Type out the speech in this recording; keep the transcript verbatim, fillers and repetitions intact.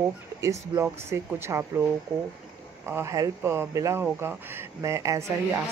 इस ब्लॉग से कुछ आप लोगों को हेल्प मिला होगा। मैं ऐसा ही।